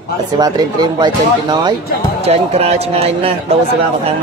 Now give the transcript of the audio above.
សេវាត្រៀមត្រៀមវាយចេញពីណយចេញក្រៅឆ្ងាយណាស់ដូរសេវាមកខាង។